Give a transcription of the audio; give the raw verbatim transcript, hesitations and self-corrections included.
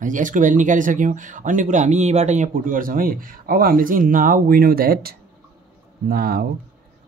यसको भ्यालु निकालिसक्यौँ। अन्य कुरा हामी यहीँबाट यहाँ पुट गर्छौँ है। अब हामीले चाहिँ now we know that now।